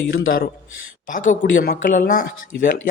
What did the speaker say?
இருந்தாரோ, பார்க்கக்கூடிய மக்களெல்லாம்.